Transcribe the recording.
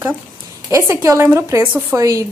Esse aqui eu lembro o preço, foi